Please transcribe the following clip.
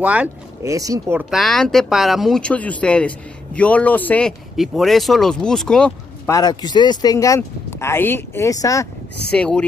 Cual es importante para muchos de ustedes. Yo lo sé y por eso los busco, para que ustedes tengan ahí esa seguridad.